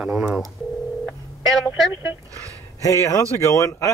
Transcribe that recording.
I don't know. Animal Services. Hey, how's it going? I